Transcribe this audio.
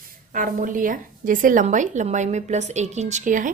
आर्मोल लिया, जैसे लंबाई में प्लस 1 इंच किया है।